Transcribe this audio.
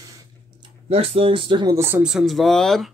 Next thing, sticking with the Simpsons vibe.